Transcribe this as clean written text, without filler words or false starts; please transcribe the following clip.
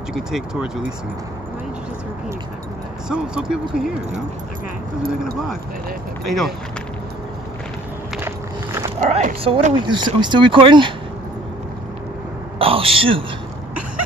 You can take towards releasing it. Why did you just repeat exactly what I asked? So people can hear, you know? Okay. Because we're making a vlog. How you doing? All right, so what are we still recording? Oh, shoot.